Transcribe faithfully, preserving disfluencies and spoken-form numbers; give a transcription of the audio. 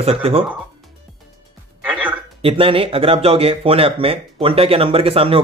सकते हो। इतना ही नहीं, अगर आप जाओगे फोन ऐप में कॉन्टैक्ट या नंबर के सामने।